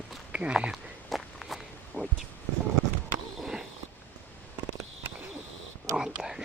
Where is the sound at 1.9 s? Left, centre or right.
Left.